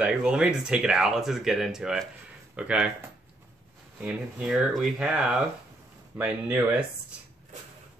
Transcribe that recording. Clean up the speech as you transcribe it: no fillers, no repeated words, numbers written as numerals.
Well, let me just take it out. Let's just get into it. Okay. And here we have my newest